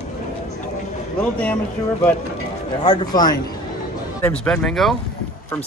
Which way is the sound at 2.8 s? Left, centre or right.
Centre.